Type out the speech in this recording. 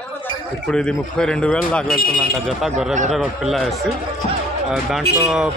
ఇప్పుడు ఇది 32,000 దాకా వెళ్తుందంట జత. గొర్రె గొర్రె ఒక పిల్ల వేసి దాంట్లో.